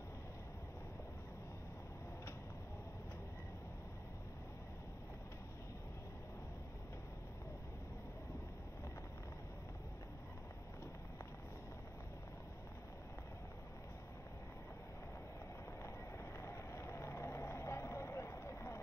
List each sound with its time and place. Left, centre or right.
16.3 s vehicle: left